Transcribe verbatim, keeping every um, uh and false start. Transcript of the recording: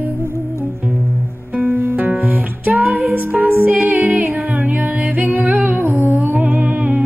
Just by sitting alone in your living room.